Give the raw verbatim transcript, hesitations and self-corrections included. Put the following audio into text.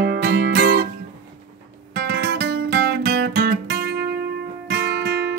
(no speech)